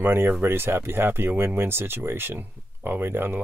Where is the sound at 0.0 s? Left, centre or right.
Right.